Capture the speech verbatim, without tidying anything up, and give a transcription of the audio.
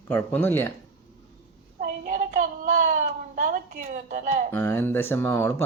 കുഴപ്പമൊന്നുമില്ല. അയ്യടെ കള്ള, മിണ്ടാതൊക്കെ ഇരുന്നിട്ടല്ലേ? ആ, എന്താ ഷമ്മ ഓള്.